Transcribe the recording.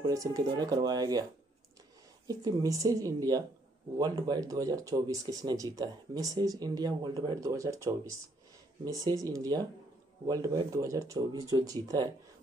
Corporation के द्वारा करवाया गया। एक Mrs India world wide 2024 किसने जीता है? Mrs India world wide 2024, Mrs India world wide 2024 जो जीता है।